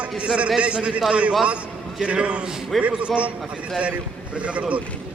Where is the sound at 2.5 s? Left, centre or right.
Centre.